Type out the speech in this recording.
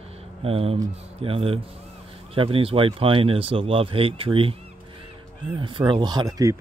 You know, the Japanese white pine is a love-hate tree for a lot of people.